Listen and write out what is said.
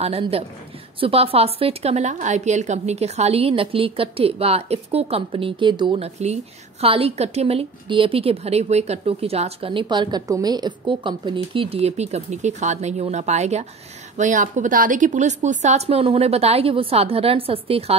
आनंद super phosphate का मिला। IPL company के खाली नकली कट्टे व इफ्को कंपनी के 2 नकली खाली कट्टे मिले। डीएपी के भरे हुए कट्टों की जांच करने पर कट्टों में इफ्को कंपनी की डीएपी कंपनी की खाद नहीं होना पाया गया। वहीं आपको बता दें कि पुलिस पूछताछ में उन्होंने बताया कि वो साधारण सस्ती खाद।